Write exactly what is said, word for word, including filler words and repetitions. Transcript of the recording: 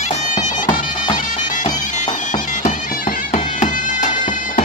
(no speech)